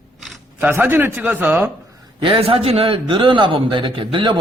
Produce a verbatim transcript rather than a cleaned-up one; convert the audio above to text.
자, 사진을 찍어서 얘 사진을 늘어나 봅니다. 이렇게 늘려봅니다.